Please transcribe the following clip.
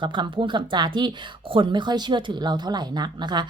กับคำพูดคำจาที่คนไม่ค่อยเชื่อถือเราเท่าไหร่นักนะคะ